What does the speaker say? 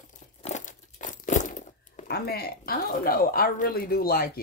I mean, I don't know. I really do like it.